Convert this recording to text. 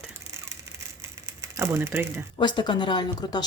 Або не прийде. Ось така нереально крута.